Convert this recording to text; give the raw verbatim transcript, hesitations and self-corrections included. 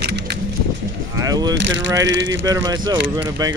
I couldn't write it any better myself. We're going to Bank.